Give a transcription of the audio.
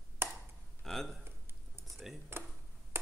Add, save.